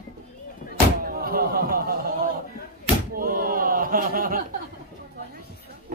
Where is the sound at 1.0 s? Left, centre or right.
Right.